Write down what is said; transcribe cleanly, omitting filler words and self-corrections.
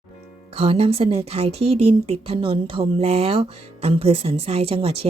ขอนำเสนอขายที่ดินติดถนนถมแล้วอำเภอสันทรายจังหวัดเชียง